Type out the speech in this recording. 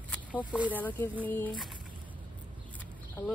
Hopefully that'll give me a little.